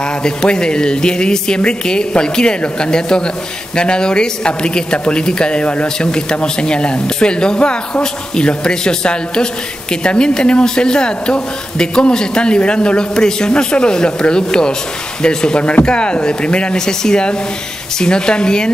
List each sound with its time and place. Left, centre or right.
0.2 s speech: centre